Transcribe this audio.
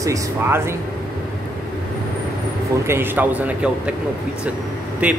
Vocês fazem. O forno que a gente está usando aqui é o Tecnopizza T.